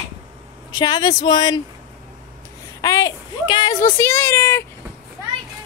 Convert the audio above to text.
Travis won. All right, guys, we'll see you later.